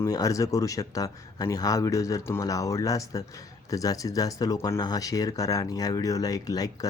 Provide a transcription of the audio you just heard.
तुम्ही अर्ज करू शकता. आणि हा व्हिडिओ जर तुम्हाला आवडला असता तर जास्तीत जास्त लोकांना हा शेअर करा आणि या व्हिडिओला एक लाईक करा.